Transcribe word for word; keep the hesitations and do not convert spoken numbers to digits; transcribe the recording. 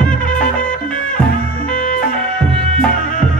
(no speech)